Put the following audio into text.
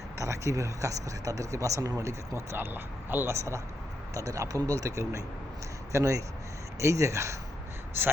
তারা কীভাবে কাজ করে, তাদেরকে বাঁচানোর মালিক একমাত্র আল্লাহ। আল্লাহ ছাড়া তাদের আপন বলতে কেউ নেই। কেন এই জায়গা।